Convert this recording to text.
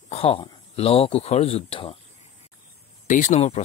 খ, লৱ কুশৰ যুদ্ধ। 23 নম্বৰ।